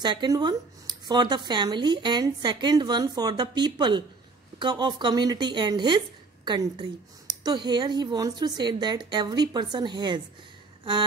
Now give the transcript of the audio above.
Second one for the family and second one for the people of community and his country. So here he wants to say that every person has.